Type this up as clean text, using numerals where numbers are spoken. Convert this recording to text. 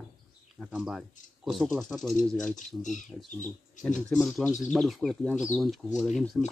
Na kambale. Kwa soko la sato haliwezi, halisumbui. Yaani tukisema tu tuanze, bado of course hatujaanza kulaunch kuvua, lakini tuseme.